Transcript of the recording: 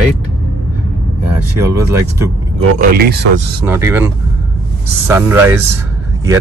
Right? Yeah, she always likes to go early, so it's not even sunrise yet.